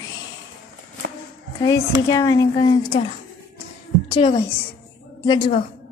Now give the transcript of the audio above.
Guys ठीक है, मैंने कहा चलो चलो guys let's go.